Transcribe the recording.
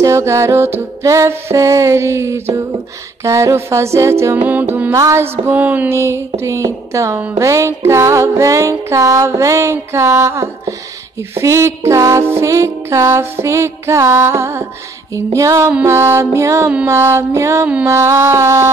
Seu garoto preferido. Quero fazer teu mundo mais bonito. Então vem cá, vem cá, vem cá. E fica, fica, fica. E me ama, me ama, me ama.